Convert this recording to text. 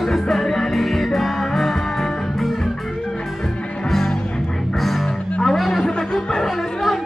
Esta realidad. ¡A huevo, se metió un perro al slam!